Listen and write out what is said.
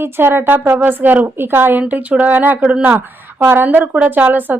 ఇచ్చారట ప్రభాస్ గారు. ఇక ఆ ఎంట్రీ చూడగానే అక్కడున్న వారందరూ కూడా చాలా.